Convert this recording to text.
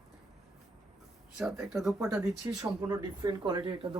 সাথে একটা দোপাট্টা দিচ্ছি, সম্পূর্ণ ডিফারেন্ট কোয়ালিটির একটা।